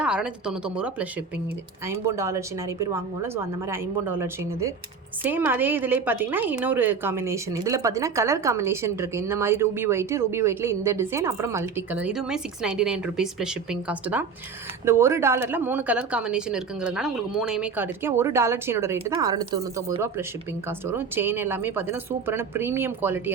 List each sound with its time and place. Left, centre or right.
0.0 s a woman's voice: centre